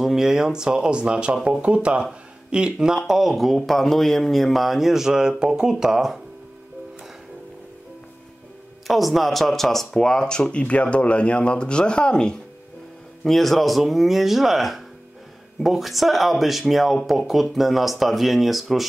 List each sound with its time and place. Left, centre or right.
0.0 s speech: centre
8.8 s speech: centre
13.2 s speech: centre